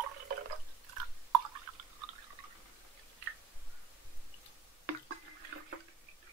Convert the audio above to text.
(no speech)